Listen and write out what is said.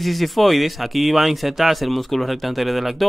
Xifoides, aquí va a insertarse el músculo recto anterior del abdomen.